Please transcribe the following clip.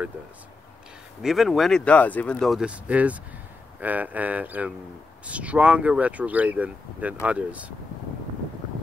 It does. And even when it does, even though this is stronger retrograde than others,